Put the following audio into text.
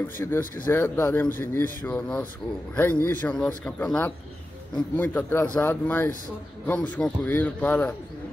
Se Deus quiser, daremos início ao nosso reinício ao nosso campeonato, muito atrasado, mas vamos concluí-lo para